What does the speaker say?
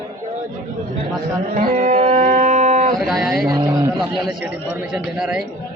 नमस्कार मित्रांनो, तर ही प्युअर गाय आहे, याच्याबद्दल आपल्याला शेट इन्फॉर्मेशन देणार आहे.